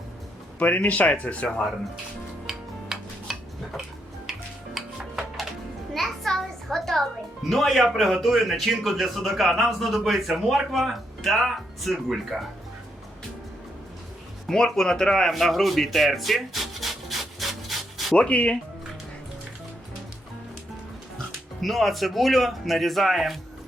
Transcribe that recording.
Перемішай це все гарно. Наш соус готовий. Ну а я приготую начинку для судака. Нам знадобиться морква та цибулька. Моркву натираємо на грубій терці. Локі. Ну а цибулю нарізаємо.